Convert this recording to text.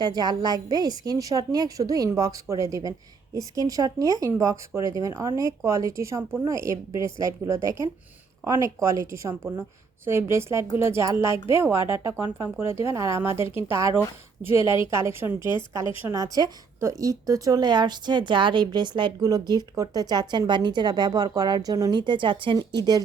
যার লাগবে স্ক্রিনশট নিয়ে শুধু ইনবক্স করে দিবেন, স্ক্রিনশট নিয়ে ইনবক্স করে দিবেন। অনেক কোয়ালিটি সম্পূর্ণ এই ব্রেসলেটগুলো দেখেন, অনেক কোয়ালিটি সম্পূর্ণ। সো এই ব্রেসলেটগুলো যার লাগবে অর্ডারটা কনফার্ম করে দেবেন। আর আমাদের কিন্তু আরও jewellery collection, dress collection আছে। তো ঈদ তো চলে আসছে, যার এই ব্রেসলেটগুলো গিফট করতে চাচ্ছেন বা নিজেরা ব্যবহার করার জন্য নিতে চাচ্ছেন ঈদের।